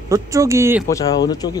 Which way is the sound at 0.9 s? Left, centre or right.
Centre.